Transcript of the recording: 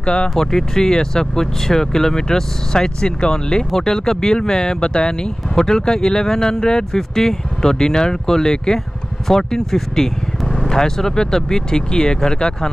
का 43 ऐसा कुछ kilometre site scene का ओनली। होटल का बिल मैं बताया नहीं, होटल का 1150, तो डिनर को लेके 1450, 250 रुपये तब भी ठीक ही है, घर का खाना।